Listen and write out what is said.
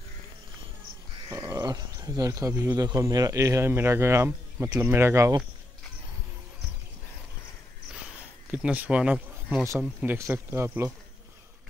और इधर का व्यू देखो, मेरा ये है मेरा ग्राम, मतलब मेरा गांव। कितना सुहाना मौसम देख सकते हो आप लोग।